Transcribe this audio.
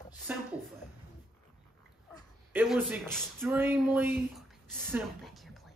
Simple thing. It was extremely simple.